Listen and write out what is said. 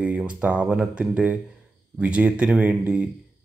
സ്ഥാപനത്തിന്റെ വിജയത്തിന് വേണ്ടി.